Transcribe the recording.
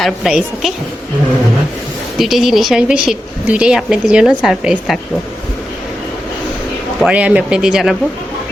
Surprise. ওকে, দুইটা জিনিস আসবে, সে দুইটাই আপনাদের জন্য সারপ্রাইজ থাকলো, পরে আমি আপনাদের জানাবো।